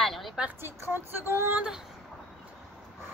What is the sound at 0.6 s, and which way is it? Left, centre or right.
Speech, right.